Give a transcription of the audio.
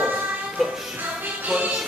Push, push.